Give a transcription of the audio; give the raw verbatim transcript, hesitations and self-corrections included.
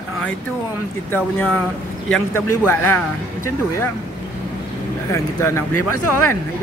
Ha, itu kita punya yang kita boleh buat lah. Macam tu ya. Takkan kita nak boleh paksa kan.